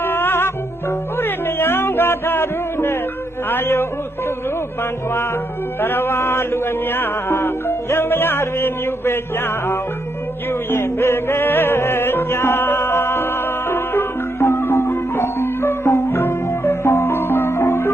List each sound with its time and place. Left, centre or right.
0.0 s music: left
3.5 s a man's voice: left
4.8 s music: left